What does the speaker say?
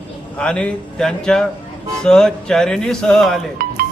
आणि त्यांच्या सहचारिणीसह आले.